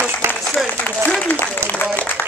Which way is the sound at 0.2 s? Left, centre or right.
Right.